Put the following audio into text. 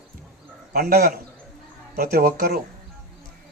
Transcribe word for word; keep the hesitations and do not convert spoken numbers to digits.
పండగను ప్రతి ఒక్కరూ.